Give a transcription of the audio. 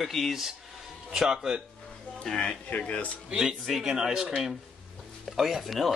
Cookies, chocolate. All right, here goes. Vegan ice cream. Oh yeah, vanilla.